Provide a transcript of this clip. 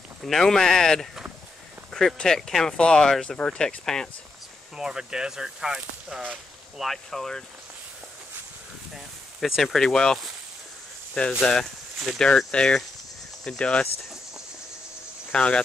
Nomad Kryptek Camouflage, the Vertx pants. It's more of a desert type, light colored pant. Fits in pretty well. There's the dirt there, the dust. Kind of got